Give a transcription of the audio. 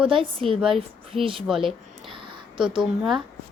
বোধহয় silver fish বলে। তো তোমরা।